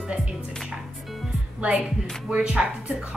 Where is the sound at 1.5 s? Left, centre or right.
Right.